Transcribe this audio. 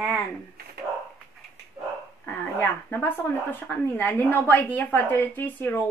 Ayan. Yeah, nabasa ko na to siya kanina. Lenovo IdeaPad 330.